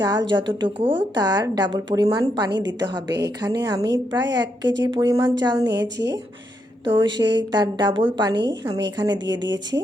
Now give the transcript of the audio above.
চাল যতটুকু তার ডাবল পরিমাণ পানি দিতে হবে। এখানে আমি প্রায় 1 কেজির পরিমাণ চাল নিয়েছি, তো সেই তার ডাবল পানি আমি এখানে দিয়ে দিয়েছি।